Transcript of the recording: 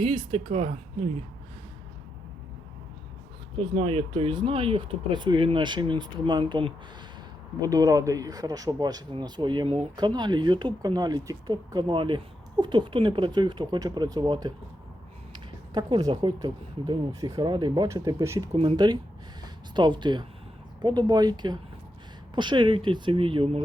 Логістика. Ну і хто знає, той знає, хто працює нашим інструментом. Буду радий хорошо бачити на своєму каналі, YouTube каналі, TikTok каналі. Ну, хто не працює, хто хоче працювати. Також заходьте, буду всіх радий бачити, пишіть коментарі, ставте вподобайки, поширюйте це відео.